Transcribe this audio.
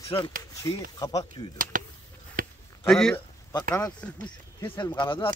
Uçuran şeyi kapak tüyüdür. Peki- Kanadı, bak kanatsız kuş keselim kanadını.